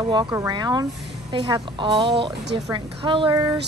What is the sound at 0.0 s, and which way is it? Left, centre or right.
A woman's voice, centre.